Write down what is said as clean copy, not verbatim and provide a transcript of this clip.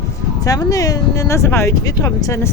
Це вони не називають вітром, це не.